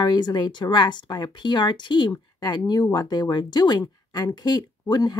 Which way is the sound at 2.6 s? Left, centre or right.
Left.